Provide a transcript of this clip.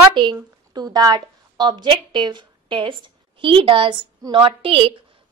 According to that objective test, he does not take.